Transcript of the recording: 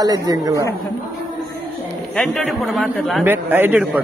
College ಎಂಗಲ. ಎಡ್ಡೆ ಪೋಡು ಮಾತಾಡಲ. ಎಡ್ಡೆ.